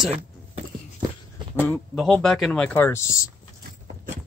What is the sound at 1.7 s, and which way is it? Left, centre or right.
Speech, centre.